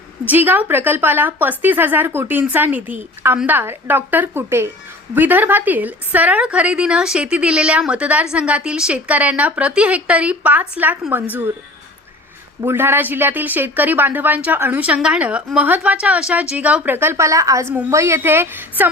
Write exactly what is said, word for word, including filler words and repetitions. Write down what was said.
जिगाव प्रकल्पाला पस्तीस हजार कोटींचा निधी, आमदार डॉक्टर कुटे. विदर्भातील सरळ खरेदीनं शेती दिलेल्या मतदारसंघातील शेतकऱ्यांना प्रति हेक्टरी पाच लाख मंजूर. बुलढाणा जिल्ह्यातील शेतकरी बांधवांच्या अनुषंगानं महत्त्वाच्या अशा जिगाव प्रकल्पाला आज मुंबई येथे.